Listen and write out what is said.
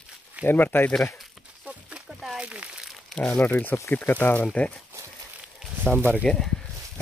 ಏನು ಮಾಡ್ತಾ ಇದ್ದೀರಾ? ನೋಡ್ರಿ, ಇಲ್ಲಿ ಸೊಪ್ಪು ಕಿತ್ಕೊತಾ ಅವ್ರಂತೆ ಸಾಂಬಾರಿಗೆ.